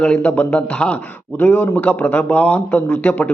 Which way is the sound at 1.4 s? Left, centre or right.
Left.